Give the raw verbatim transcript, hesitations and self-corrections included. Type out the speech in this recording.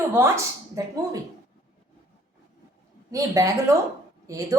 Watch that movie. నీ బ్యాగులో ఏదో.